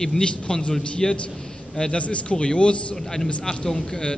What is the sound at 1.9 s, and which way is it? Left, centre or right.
Speech, left.